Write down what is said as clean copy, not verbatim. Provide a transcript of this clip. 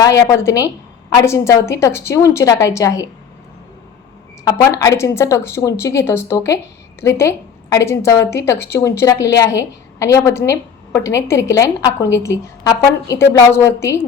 या पद्धतीने 2.5 इंचावरती टक्सची उंची टाकायची आहे. आपण 2.5 इंच टक्सची उंची घेत असतो. ओके, तर इथे 2.5 इंचावरती टक्सची उंची टाकलेली आहे आणि या पद्धतीने पट्टीने तिरकी लाईन आखून घेतली. आपण इथे ब्लाऊजवरती.